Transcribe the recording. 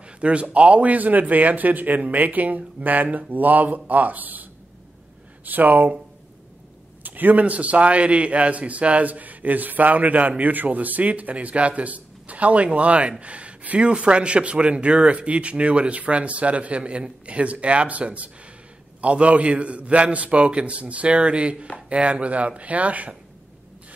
There's always an advantage in making men love us. So, human society, as he says, is founded on mutual deceit, and he's got this telling line. Few friendships would endure if each knew what his friend said of him in his absence, although he then spoke in sincerity and without passion.